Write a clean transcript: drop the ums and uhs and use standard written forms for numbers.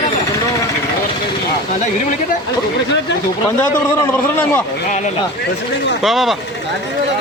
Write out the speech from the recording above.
Panchayat president, president അങ്ങ് വാ. വാ വാ വാ.